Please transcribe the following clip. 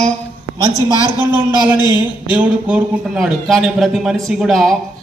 మంచి మార్గంలో ఉండాలని దేవుడు కోరుకుంటున్నాడు. కానీ ప్రతి మనిషి కూడా